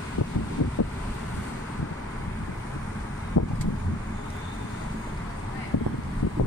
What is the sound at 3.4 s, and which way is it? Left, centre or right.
Vehicle, left.